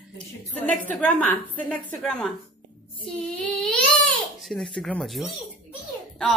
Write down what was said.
Sit next to Grandma. Sit next to Grandma. Sit next to Grandma, Gio.